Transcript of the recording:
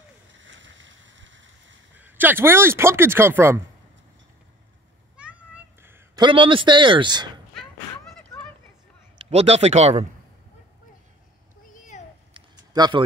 Jax, where do these pumpkins come from? Put them on the stairs. I want to carve this one. We'll definitely carve them. For you. Definitely.